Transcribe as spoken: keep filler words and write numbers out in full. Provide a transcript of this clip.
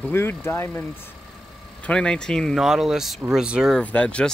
Blue Diamond twenty nineteen Nautilus Reserve that just